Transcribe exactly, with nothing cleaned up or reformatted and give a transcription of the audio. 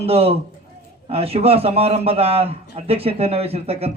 ಒಂದು ಆ, ಶುಭ ಸಮಾರಂಭದ ಅಧ್ಯಕ್ಷತೆಯನ್ನು ವಹಿಸಿರ್ತಕ್ಕಂಥ.